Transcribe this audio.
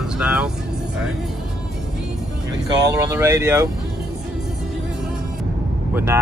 Now. Right. You can call her on the radio. We're now.